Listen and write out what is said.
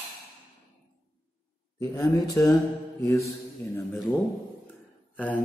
The ammeter is in the middle and